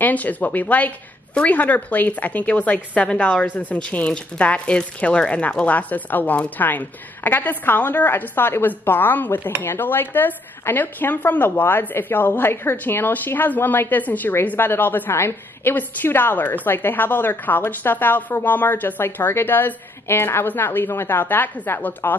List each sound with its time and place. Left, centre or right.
0.0 s a woman's voice: left